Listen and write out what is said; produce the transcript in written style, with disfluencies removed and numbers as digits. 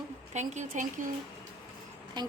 Thank you, thank you.